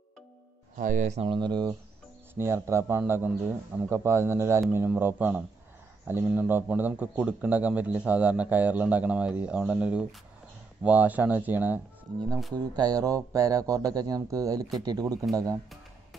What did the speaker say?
Hi guys, നമ്മളിന്നൊരു സ്നിയർ ട്രാപ്പാണ് ഉണ്ടാക്കുന്നത്. നമുക്കപ്പോൾ ആദ്യം തന്നെ ഒരു അലുമിനിയം റോപ്പ് വേണം. അലുമിനിയം റോപ്പ് കൊണ്ട് നമുക്ക് കുടുക്കുണ്ടാക്കാൻ പറ്റില്ല, സാധാരണ കയറിലുണ്ടാക്കണ മാതിരി. അതുകൊണ്ട് തന്നെ ഒരു വാഷാണ് ചെയ്യണത്. ഇനി നമുക്കൊരു കയറോ പാരാകോർഡൊക്കെ വെച്ച് നമുക്ക് അതിൽ കെട്ടിയിട്ട് കുടുക്കുണ്ടാക്കാം.